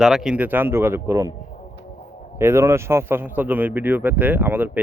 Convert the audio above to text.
যারা কিনতে চান যোগাযোগ করুন। এই ধরনের সংস্থা সংস্থা জমির ভিডিও পেতে আমাদের পেজ।